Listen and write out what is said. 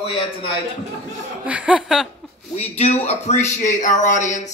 We had tonight. We do appreciate our audience.